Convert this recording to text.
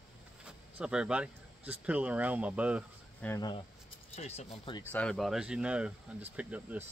What's up, everybody? Just piddling around with my bow and show you something I'm pretty excited about. As you know, I just picked up this